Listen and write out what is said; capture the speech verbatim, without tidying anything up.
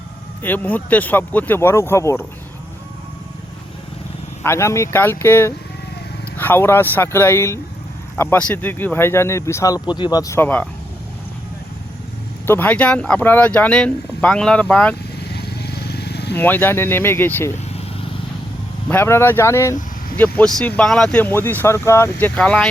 এই মুহূর্তে সব করতে বড় খবর, আগামী কালকে হাওড়া সাকরাইল আব্বাস সিদ্দিকী ভাইজানের বিশাল প্রতিবাদ সভা। তো ভাইজান, আপনারা জানেন বাংলার বাঘ ময়দানে নেমে গেছে। ভাই, আপনারা জানেন যে পশ্চিম বাংলাতে মোদী সরকার যে কালা।